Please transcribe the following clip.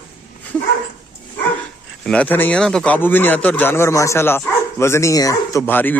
नथ नहीं है ना तो काबू भी नहीं आता, और जानवर माशाल्लाह वजनी है तो भारी भी।